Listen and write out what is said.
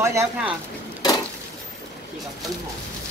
ร้อยแล้วค่ะ นี่กับต้นหอม